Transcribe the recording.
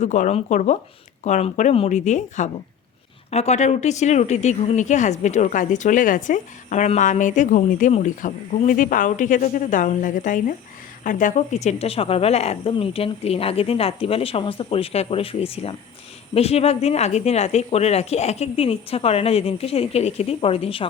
গরম করব, গরম করে মুড়ি দিয়ে খাবো। আর কটা রুটি ছিল, রুটি দিয়ে ঘুগনিকে হাজবেন্ড ওর কাজে চলে গেছে, আমরা মা মেয়েতে ঘুগনি দিয়ে মুড়ি খাবো। ঘুগনি দিয়ে পাউরুটি খেতেও খেতে দারুণ লাগে, তাই না? আর দেখো কিচেনটা সকালবেলা একদম neat and clean. আগের দিন রাত্রিবেলা সমস্ত পরিষ্কার করে শুয়েছিলাম। বেশিরভাগ দিন আগের দিন রাতেই করে রাখি, এক এক দিন ইচ্ছা করে না যেদিনকে সেদিনকে রেখে দিই, পরের দিন সকাল।